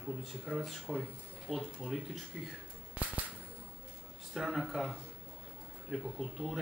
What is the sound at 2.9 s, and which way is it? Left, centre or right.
Cap gun, right.